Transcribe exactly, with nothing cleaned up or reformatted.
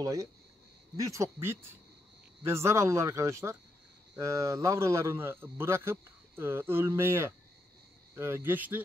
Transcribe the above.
Dolayı birçok bit ve zararlı arkadaşlar e, lavralarını bırakıp e, ölmeye e, geçti.